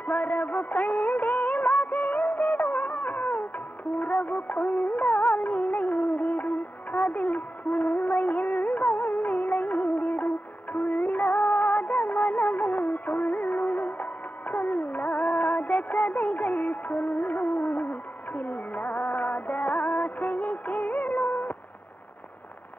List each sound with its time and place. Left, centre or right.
0.0 s music of bollywood: left